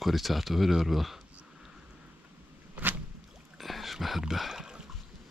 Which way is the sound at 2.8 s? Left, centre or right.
Right.